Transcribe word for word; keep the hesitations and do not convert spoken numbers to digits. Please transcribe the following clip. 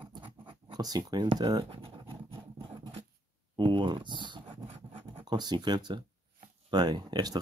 Com cinquenta. O onze com cinquenta. Bem, esta